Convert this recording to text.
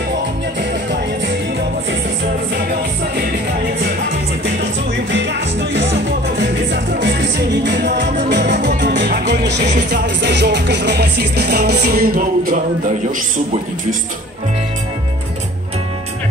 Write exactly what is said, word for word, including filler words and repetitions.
Помнят этот танец, его в СССР зовется американец. А мы теперь танцуем каждую субботу, ведь завтра воскресенье, не надо на работу. Огонь в наших сердцах зажег контрабасист. Танцуем до утра, даешь субботний твист.